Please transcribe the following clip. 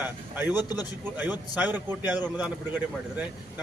50 ಲಕ್ಷ 50,000 ಕೋಟಿ ಆದರೂ ಅನುದಾನ ಬಿಡುಗಡೆ ಮಾಡಿದರೆ.